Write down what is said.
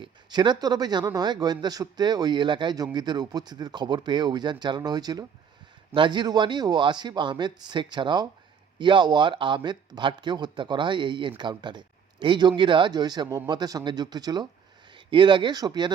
সেনার তরফে জানানো হয়, গোয়েন্দা সূত্রে ওই এলাকায় জঙ্গিদের উপস্থিতির খবর পেয়ে অভিযান চালানো হয়েছিল। নাজির ওয়ানি ও আসিফ আহমেদ শেখ ছাড়াও ইয়াওয়ার আহমেদ ভাটকেও হত্যা করা হয় এই এনকাউন্টারে। এই জঙ্গিরা জৈশে মোহাম্মদের সঙ্গে যুক্ত ছিল। এর আগে শোপিয়ানে।